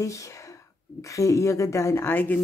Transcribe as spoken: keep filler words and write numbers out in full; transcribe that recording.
Kreiere dein eigenes.